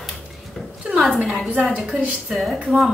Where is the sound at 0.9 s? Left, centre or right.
Centre.